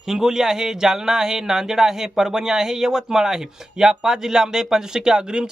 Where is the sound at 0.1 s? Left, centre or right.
Centre.